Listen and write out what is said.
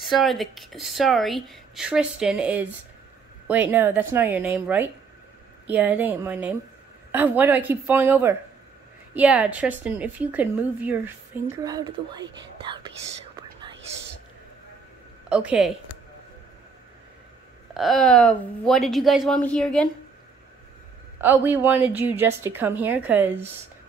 Sorry, Tristan is... Wait, no, that's not your name, right? Yeah, it ain't my name. Oh, why do I keep falling over? Yeah, Tristan, if you could move your finger out of the way, that would be super nice. Okay. What did you guys want me here again? Oh, we wanted you just to come here because